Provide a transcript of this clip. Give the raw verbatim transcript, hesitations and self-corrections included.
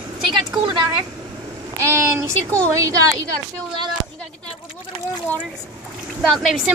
So you got the cooler down here, and you see the cooler. You got you got to fill that up. You got to get that with a little bit of warm water, about maybe.